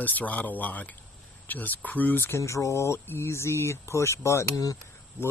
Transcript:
Throttle lock. Just cruise control, easy push button.